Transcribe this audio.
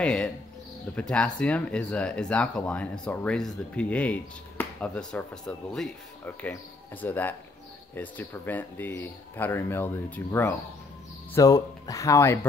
It, the potassium is alkaline, and so it raises the pH of the surface of the leaf, okay? And so that is to prevent the powdery mildew to grow. So how I